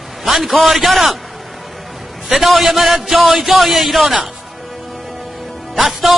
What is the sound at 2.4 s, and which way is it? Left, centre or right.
A man's voice, centre.